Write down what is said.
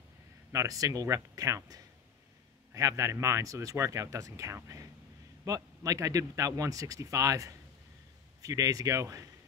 Not a single rep will count. I have that in mind, so this workout doesn't count. But like I did with that 165 a few days ago,